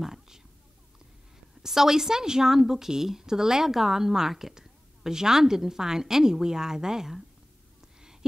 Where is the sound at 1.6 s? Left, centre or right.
Centre.